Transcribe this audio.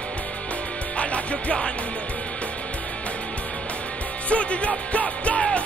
I like your gun. Shooting up cop tires.